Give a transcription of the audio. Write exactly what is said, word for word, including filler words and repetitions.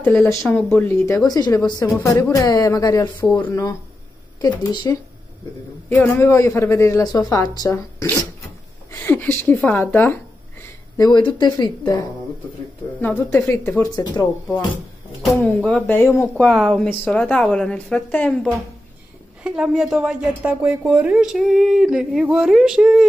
Le lasciamo bollite, così ce le possiamo fare pure magari al forno. Che dici? Io non vi voglio far vedere la sua faccia. È schifata. Le vuoi tutte fritte? No, tutte fritte. No, tutte fritte forse è troppo. Eh. Comunque, vabbè, io mo qua ho messo la tavola nel frattempo. E la mia tovaglietta con i cuoricini, i cuoricini.